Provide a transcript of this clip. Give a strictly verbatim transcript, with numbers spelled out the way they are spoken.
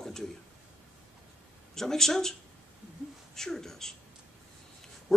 To you. Does that make sense? Mm-hmm. Sure it does.